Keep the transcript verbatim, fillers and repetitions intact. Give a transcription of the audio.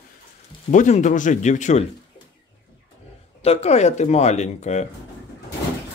Будем дружить, девчуль? Такая ты маленькая.